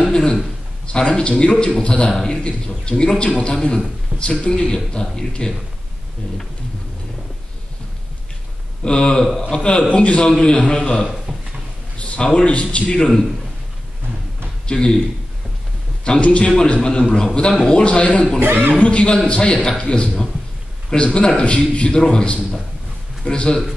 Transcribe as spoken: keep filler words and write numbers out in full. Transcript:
않으면은 사람이 정의롭지 못하다 이렇게 되죠. 정의롭지 못하면은 설득력이 없다 이렇게 되는 건데요. 어, 아까 공지사항 중에 하나가 사월 이십칠일은 저기 장충체육관에서 만난 걸로 하고, 그 다음에 오월 사일은 보니까 연휴 기간 사이에 딱 끼었어요. 그래서 그날 또 쉬, 쉬도록 하겠습니다. 그래서.